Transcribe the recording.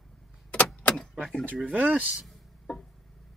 Back into reverse.